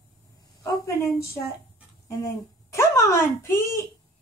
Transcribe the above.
Open and shut. And then, come on, Pete.